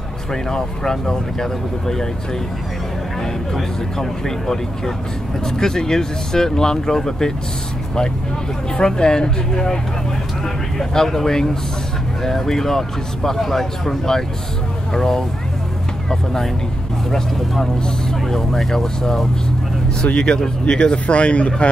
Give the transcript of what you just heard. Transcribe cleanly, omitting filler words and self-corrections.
3.5 grand altogether with the VAT. And comes as a complete body kit. It's because it uses certain Land Rover bits, like the front end, outer wings, wheel arches, back lights, front lights are all off a 90. The rest of the panels we all make ourselves. So you get the frame, the